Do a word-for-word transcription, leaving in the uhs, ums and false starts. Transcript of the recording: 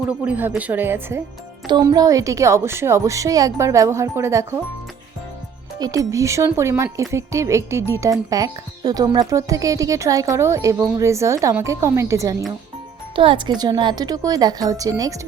পুরোপুরিভাবে সরে গেছে। তোমরাও এটিকে অবশ্যই অবশ্যই একবার ব্যবহার করে দেখো। এটি ভীষণ পরিমাণ এফেক্টিভ একটি ডিট্যান প্যাক। তো তোমরা প্রত্যেকে এটিকে ট্রাই করো এবং রেজাল্ট আমাকে কমেন্টে জানিও। তো আজকের জন্য এতটুকুই, দেখা হচ্ছে নেক্সট।